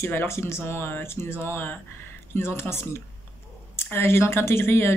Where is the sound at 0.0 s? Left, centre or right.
Left.